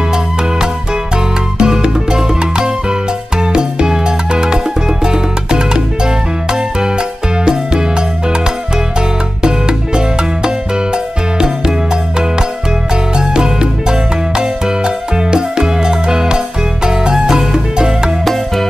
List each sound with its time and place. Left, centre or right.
1.6 s music: right
9.4 s music: centre
13.3 s music: centre